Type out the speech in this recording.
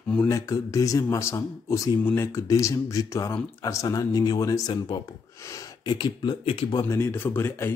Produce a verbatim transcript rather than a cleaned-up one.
Mu nekk deuxième match am aussi, mu nekk deuxième victoire am. Arsenal ñi ngi wane seen bopp. Équipe la, équipe boo xam ne nii dafa bëri ay.